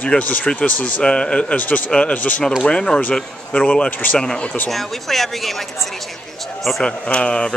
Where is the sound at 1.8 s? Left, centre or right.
Centre.